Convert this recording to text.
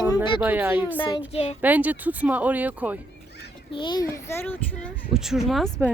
Onları bayağı yüksek. Bence. Bence tutma, oraya koy. Niye yüzler uçurur? Uçurmaz ben.